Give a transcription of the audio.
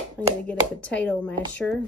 I'm going to get a potato masher.